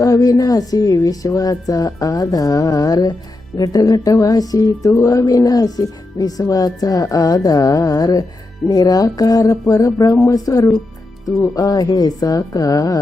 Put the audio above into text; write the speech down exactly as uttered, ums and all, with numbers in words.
अविनाशी विश्वाचा आधार. घटघटवासी तू अविनाशी विश्वाचा आधार. निराकार परब्रह्म स्वरूप तू आहे साकार.